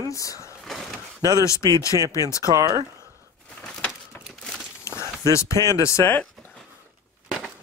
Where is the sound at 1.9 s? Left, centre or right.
Right.